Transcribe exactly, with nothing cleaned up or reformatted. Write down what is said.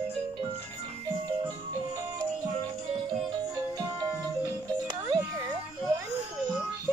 I have one green.